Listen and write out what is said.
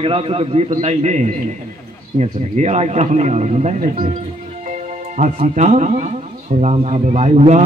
रहा तो बीत नहीं रे ये लड़ाई क्या होने आ रही नहीं। आज सीता और राम का विवाह हुआ।